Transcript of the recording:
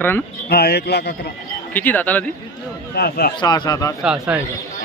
ना? हा, 1,11,000. किती दाताला ती? सहा सहा. सहा सहा दात. सहा सहा आहे का?